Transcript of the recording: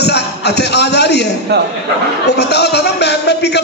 अच्छा आज आ रही है। वो बताओ था ना मैप में पिकअप।